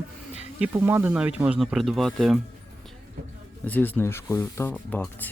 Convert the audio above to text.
І помади навіть можна придбати зі знижкою та в акції.